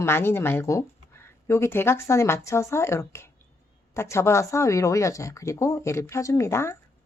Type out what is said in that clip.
많이는 말고 여기 대각선에 맞춰서 이렇게 딱 접어서 위로 올려줘요. 그리고 얘를 펴줍니다.